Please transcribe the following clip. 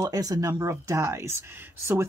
As a number of dies. So with